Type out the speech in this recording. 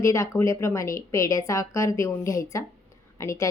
दाखवल्याप्रमाणे पेढ्याचा आकार देऊन घ्यायचा आणि त्या.